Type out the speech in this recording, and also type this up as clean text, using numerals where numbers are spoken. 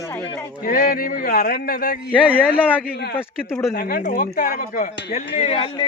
ಏ, ನಿಮಗೆ ಅರಣ್ಯದಾಗ ಏ, ಎಲ್ಲ ಹಾಕಿ ಫಸ್ಟ್ ಕಿತ್ತು ಬಿಡು ನೀನು. ತಗೊಂಡು ಹೋಗ್ತಾ ಇರ್ಬೇಕು. ಎಲ್ಲಿ ಅಲ್ಲಿ.